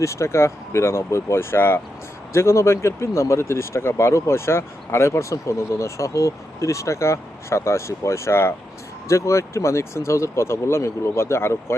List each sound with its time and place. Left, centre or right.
0.0 s speech: left